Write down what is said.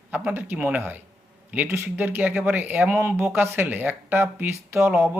আপনাদের কি মনে হয় লিটু শিকদার কি একেবারে এমন বোকা ছেলে, একটা পিস্তল?